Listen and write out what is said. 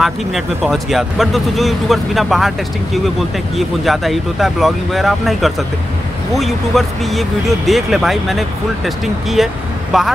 8 ही minute में पहुंच गया। बट दोस्तों जो यूट्यूबर्स बिना बाहर टेस्टिंग किए हुए बोलते हैं कि ये फ़ोन ज़्यादा हीट होता है, ब्लॉगिंग वगैरह आप नहीं कर सकते, वो यूट्यूबर्स भी ये वीडियो देख ले भाई, मैंने फुल टेस्टिंग की है। बाहर।